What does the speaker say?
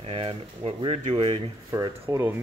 And what we're doing for a total